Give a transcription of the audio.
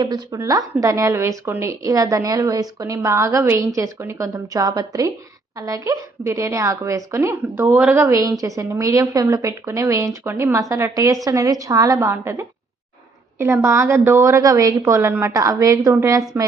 Table స్పూన్ల ధనియాలు వేసుకోండి. ఇలా ధనియాలు వేసుకొని బాగా వేయించేసుకోండి. కొంచెం జాపత్రి అలాగే బిర్యానీ ఆకు వేసుకొని దోరగా వేయించేసండి. మీడియం ఫ్లేమ్లో పెట్టుకుని వేయించుకోండి. మసాలా టేస్ట్ అనేది చాలా బాగుంటుంది. ఇలా బాగా దోరగా వేగిపోవాలన్నమాట. ఆ వేగుతుంటేనే స్మెల్.